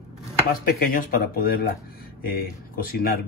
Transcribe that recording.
Más pequeños para poderla cocinar.